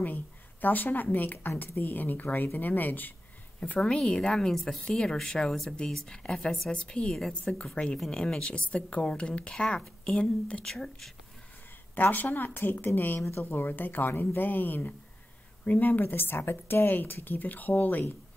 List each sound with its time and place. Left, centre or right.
0.0 s a woman's voice: left
3.6 s a woman's voice: left
3.9 s speech: centre
6.7 s a woman's voice: centre
7.2 s speech: centre
7.5 s a woman's voice: left
11.9 s speech: left